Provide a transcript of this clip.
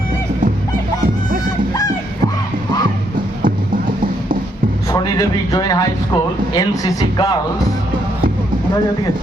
Shanidevi Jain high school NCC girls.